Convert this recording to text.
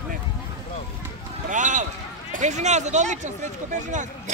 Ne. Bravo! Beži nazad, odličan Srećko, beži nazad.